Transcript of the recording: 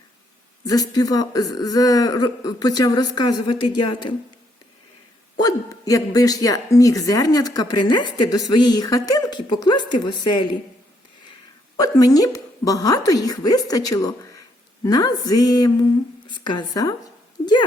Почав розказувати дятел. От якби ж я міг зернятка принести до своєї хатинки і покласти в оселі. От мені б багато їх вистачило на зиму, сказав дятел.